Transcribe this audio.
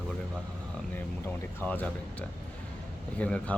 করে বা মানে মোটামুটি খাওয়া যাবে একটা। এখানকার।